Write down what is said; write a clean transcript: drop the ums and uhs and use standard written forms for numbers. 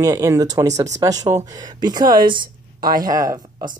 It in the 20 sub special because I have a